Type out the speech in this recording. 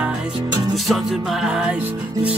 Eyes, the sun's in my eyes, the